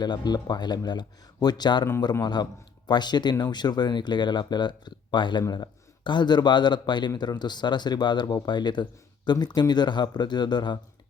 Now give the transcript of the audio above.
आपल्याला पाहायला मिळाला व 4 नंबर माल हा 500 ते 900 रुपये विकला गेलेला आपल्याला पाहायला मिळाला. काल जर बाजारात पाहिले मित्रांनो, तर सरासरी बाजारभाव पाहिले तर कमीत कमी दर हा प्रति दर हा.